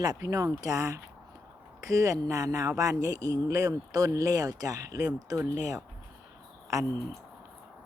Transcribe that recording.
ละพี่น้องจ้า คืออันหน้าหนาวบ้านยายอิงเริ่มต้นแล้วจ้ะเริ่มต้นแล้ว อัน